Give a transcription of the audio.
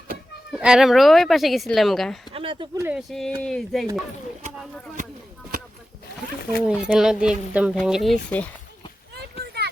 আর আমরা ওই পাশে গেছিলাম গা। আমরা তো পুলে বেশি যাই না। ওই যে নদী একদম ভেঙে গেছে।